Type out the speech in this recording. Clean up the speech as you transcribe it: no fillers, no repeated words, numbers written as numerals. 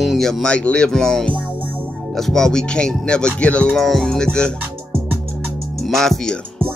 You might live long. That's why we can't never get along, nigga. Mafia.